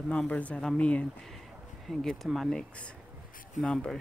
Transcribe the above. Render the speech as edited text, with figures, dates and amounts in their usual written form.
Numbers that I'm in and get to my next number.